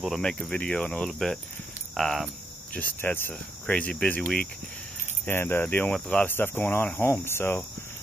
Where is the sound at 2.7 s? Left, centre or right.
Left.